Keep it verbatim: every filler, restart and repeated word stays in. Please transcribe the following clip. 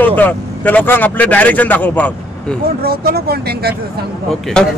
ते लोकांक आपले डायरेक्शन दाखोवपाक. कोण रोवतलो कोण तेंकां सांगपाक. ओके.